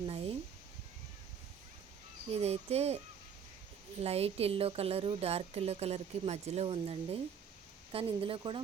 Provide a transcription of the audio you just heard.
ఉన్నాయి. ఇదైతే light yellow colour, dark yellow కలర్కి మధ్యలో ఉందండి. కానీ ఇందులో కూడా.